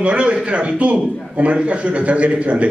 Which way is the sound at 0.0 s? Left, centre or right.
Right.